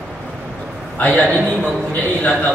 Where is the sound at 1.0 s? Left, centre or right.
Left.